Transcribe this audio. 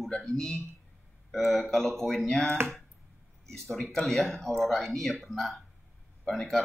Dan ini kalau koinnya historical ya, Aurora ini ya pernah beraneka.